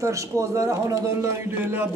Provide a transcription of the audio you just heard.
Ishqibozlari, xonadonlar, uydagilar.